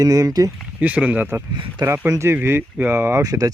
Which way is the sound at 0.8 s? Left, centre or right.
Centre.